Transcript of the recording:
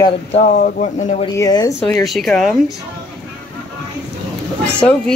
Got a dog wanting to know what he is, so here she comes. So.